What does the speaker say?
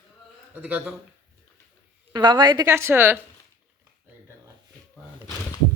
এদিকে তো। বাবা, এদিকে আসো। এইটা লাগতে পারে।